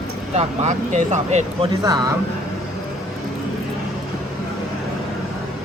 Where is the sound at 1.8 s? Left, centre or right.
Centre.